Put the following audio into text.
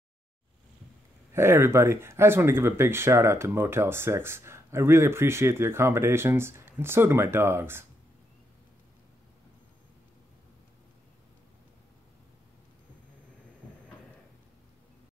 Hey everybody, I just want to give a big shout out to Motel 6. I really appreciate the accommodations, and so do my dogs.